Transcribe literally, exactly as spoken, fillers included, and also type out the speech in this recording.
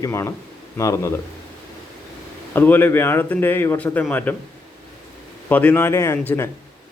മാണ് മാറുന്നത്. അതുപോലെ വ്യാഴത്തിന്റെ ഈ വർഷത്തെ മാറ്റം പതിനാല് അഞ്ചിന്.